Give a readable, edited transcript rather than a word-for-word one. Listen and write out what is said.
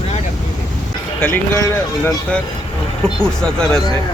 कलिंगड नंतर ऊसाचा रस आहे.